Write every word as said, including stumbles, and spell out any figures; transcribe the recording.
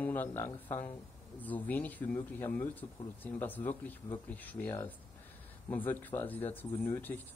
Monaten angefangen, so wenig wie möglich am Müll zu produzieren, was wirklich, wirklich schwer ist. Man wird quasi dazu genötigt.